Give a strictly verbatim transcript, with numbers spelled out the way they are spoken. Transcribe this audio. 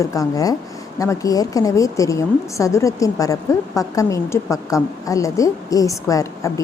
இருக்காங்க. நமக்கு ஏற்கனவே தெரியும், சதுரத்தின் பரப்பு பக்கம் இன்ட்டு பக்கம் அல்லது ஏ ஸ்கொயர் அப்படி.